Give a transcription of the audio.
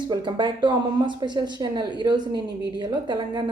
Welcome back to Ammamma special channel. ఈరోజు నేను ఈ వీడియోలో తెలంగాణ